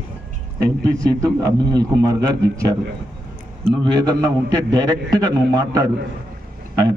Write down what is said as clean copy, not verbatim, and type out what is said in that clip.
MP seat Anil Kumar గారికి ఇచ్చారు. నువ్వేదన్నా ఉంటే డైరెక్ట్గా నువ్వు మాట్లాడు. ఆయన.